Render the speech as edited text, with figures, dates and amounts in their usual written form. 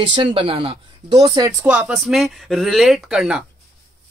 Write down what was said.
बनाना, दो सेट्स को आपस में रिलेट करना।